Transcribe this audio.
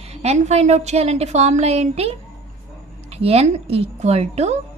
N find out చేయాలంటే formula ఏంటి? N equal to